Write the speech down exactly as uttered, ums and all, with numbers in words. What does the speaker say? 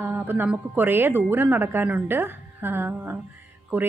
അപ്പം നമുക്ക് കുറേ ദൂരം നടക്കാനുണ്ട്. കുറേ.